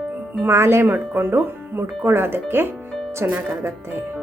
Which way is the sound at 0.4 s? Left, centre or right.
Right.